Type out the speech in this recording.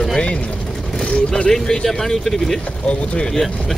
Rain. ना, rain में पानी उतरी भी नहीं। Oh, उतरी भी नहीं।